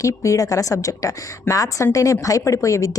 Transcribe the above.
పీడకల subject. Maths అంటేనే భయపడిపోయే.